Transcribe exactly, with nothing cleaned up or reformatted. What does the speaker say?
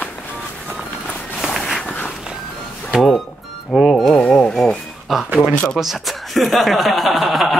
おおおおおお、あ、ごめんなさい、落としちゃった。